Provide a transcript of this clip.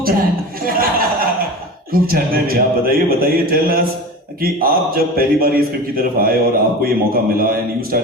छान. खूप छान. नहीं, आप बताइए, बताइए, टेल अस कि आप जब पहली बार ये स्क्रिप्ट की तरफ आए और आपको ये मौका मिला and you started.